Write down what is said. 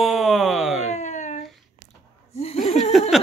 Boy.